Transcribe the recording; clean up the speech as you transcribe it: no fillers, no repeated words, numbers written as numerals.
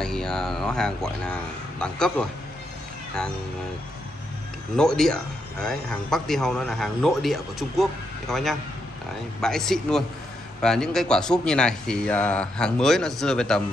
Thì nó hàng gọi là đẳng cấp rồi, hàng nội địa. Đấy, hàng Party House nó là hàng nội địa của Trung Quốc các bác nhá. Đấy, bãi xịn luôn. Và những cái quả súp như này thì hàng mới nó rơi về tầm.